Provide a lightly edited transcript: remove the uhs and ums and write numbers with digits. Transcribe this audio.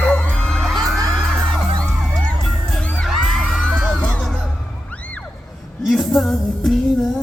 You found me, baby.